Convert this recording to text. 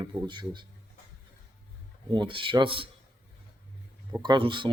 Получилось. Вот, сейчас покажу.